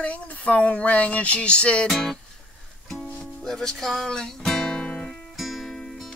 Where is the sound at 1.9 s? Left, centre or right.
Centre.